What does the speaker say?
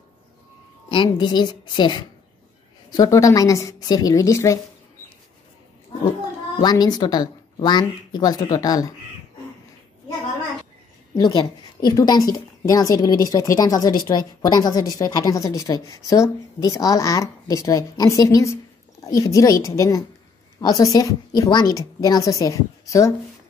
And this is safe. So total minus safe will be destroy. 1 means total, 1 equals to total. Look here, if 2 times hit, then also it will be destroyed, 3 times also destroy, 4 times also destroy, 5 times also destroy. So these all are destroyed. And safe means if 0 hit, then also safe, if 1 hit, then also safe. So